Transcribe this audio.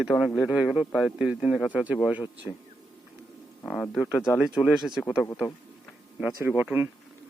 অনেক লেট হয়ে গেল, প্রায় 30 দিনের কাছাকাছি বয়স হচ্ছে। আর দু একটা জালি চলে এসেছে কোথাও কোথাও। গাছের গঠন।